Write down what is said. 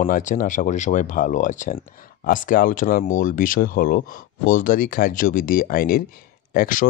আছেন? আশা করি সবাই ভালো আছেন। আজকে আলোচনার মূল বিষয় হলো ফৌজদারি কার্যবিধি আইনের 100।